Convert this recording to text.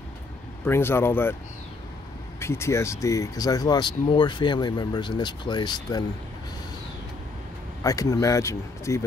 Brings out all that PTSD, because I've lost more family members in this place than I can imagine to even